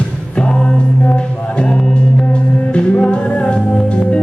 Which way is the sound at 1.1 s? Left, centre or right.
Left.